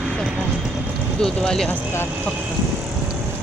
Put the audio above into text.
सकाळी दूधवाले असतात फक्त.